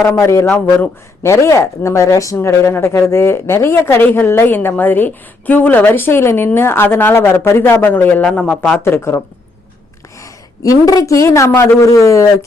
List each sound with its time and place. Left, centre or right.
0.0 s a man's voice: left
8.2 s speech: centre
8.8 s speech: left
10.2 s a woman's voice: left
11.4 s speech: left
11.8 s a man's voice: left